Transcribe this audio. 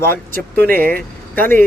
చెప్తూనే కానీ.